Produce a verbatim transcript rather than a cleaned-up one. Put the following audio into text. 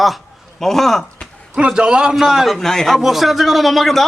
আহ মামা, কোনো জবাব নাই। জবাব নাই, আর বসে আছে কেন? মামাকে দাও।